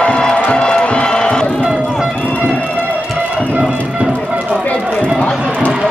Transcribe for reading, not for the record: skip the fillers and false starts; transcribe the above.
Potente.